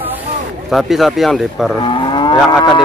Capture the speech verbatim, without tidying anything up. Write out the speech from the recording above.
Sapi-sapi yang diper yang akan di